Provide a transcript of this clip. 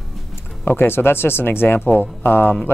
Okay, so that's just an example.